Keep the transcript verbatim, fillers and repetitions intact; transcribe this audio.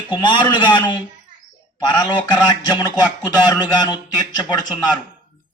కుమారులుగాను పరలోక రాజ్యమునకు హక్కుదారులుగాను తీర్చబడుచున్నారు.